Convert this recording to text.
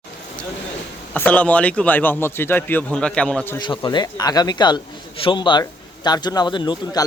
আসসালামু আলাইকুম, আমি মোহাম্মদ হৃদয়। প্রিয় বোনরা, কেমন আছেন সকলে? আগামীকাল সোমবার, তার জন্য আমাদের নতুন।